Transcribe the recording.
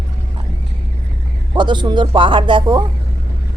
কত সুন্দর পাহাড় দেখো।